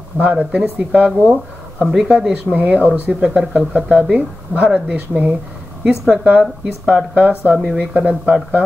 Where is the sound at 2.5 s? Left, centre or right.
Right.